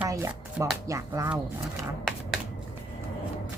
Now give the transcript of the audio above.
อยากบอกอยากเล่านะคะ